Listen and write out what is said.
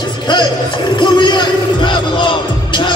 Hey, where we at? Babylon.